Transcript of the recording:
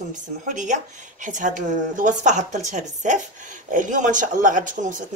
سمحوا لي حيت هاد الوصفة عطلتها بزاف. اليوم ان شاء الله غتكون وصفتنا.